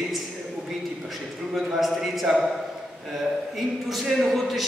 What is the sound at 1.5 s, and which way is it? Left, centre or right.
Speech, centre.